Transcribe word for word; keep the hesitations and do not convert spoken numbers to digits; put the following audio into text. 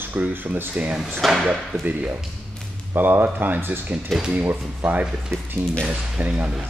Screws from the stand to speed up the video. But a lot of times this can take anywhere from five to fifteen minutes depending on the